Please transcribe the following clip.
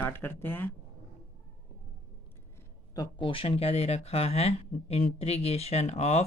Start करते हैं। तो क्वेश्चन क्या दे रखा है, इंटीग्रेशन ऑफ।